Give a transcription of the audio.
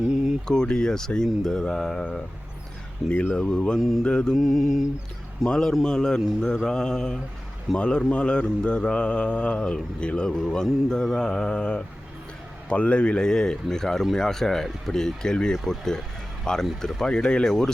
கொடியசைந்ததா, நிலவு வந்ததும் மலர் மலர்ந்ததா, மலர் மலர்ந்ததால் நிலவு வந்ததா. பல்லவிலேயே மிக அருமையாக இப்படி கேள்வியை போட்டு ஆரம்பித்திருப்பார். இடையிலே ஒரு